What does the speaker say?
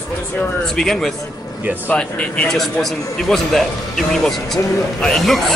To begin with. Yes. But it just wasn't. It wasn't there. It really wasn't. It looked.